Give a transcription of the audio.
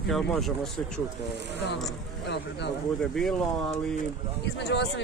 Jel možemo svi čuti Dobro. Bude bilo, ali Između 8.